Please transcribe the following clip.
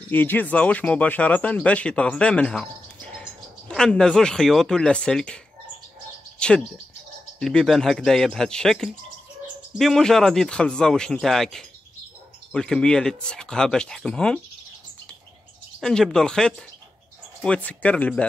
يجي الزاوش مباشرة باش يتغذى منها. عندنا زوج خيوط ولا سلك، تشد البيبان هكذايا بهذا الشكل. بمجرد يدخل الزاوش نتاعك والكمية اللي تسحقها باش تحكمهم، نجبدو الخيط وتسكر الباب.